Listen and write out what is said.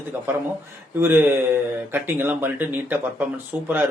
அப்புறமும் இவர் கட்டிங் எல்லாம் பண்ணிட்டு நீட்டா பர்ஃபார்மன்ஸ் சூப்பரா.